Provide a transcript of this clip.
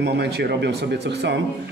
Momencie robią sobie co chcą.